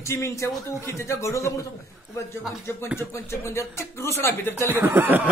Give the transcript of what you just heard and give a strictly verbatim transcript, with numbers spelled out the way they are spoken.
चिमिन छे वो तो खींचे छे घड़ो लगणो तो जपन जपन जपन जपन चिक रुसड़ा भीतर चल गया।